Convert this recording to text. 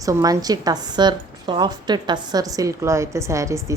So మంచి tussar, soft tussar సిల్క్లో అయితే శారీస్.